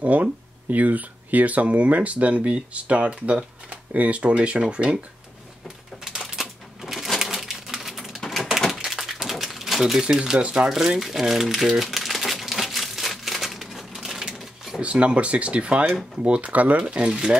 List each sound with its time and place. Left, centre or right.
0.0 s speech: right
6.0 s typewriter: centre
8.5 s a sound: centre
10.0 s speech: centre
10.7 s speech: centre
11.8 s crumpling: centre
14.8 s speech: right